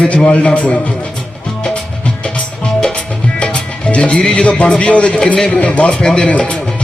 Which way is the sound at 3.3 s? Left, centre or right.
Left.